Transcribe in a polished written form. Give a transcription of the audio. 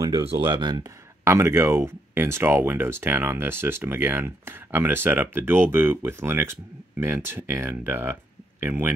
Windows 11. I'm going to go install Windows 10 on this system again. I'm going to set up the dual boot with Linux Mint and